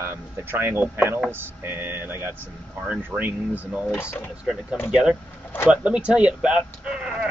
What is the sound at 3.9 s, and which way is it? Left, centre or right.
Speech, left.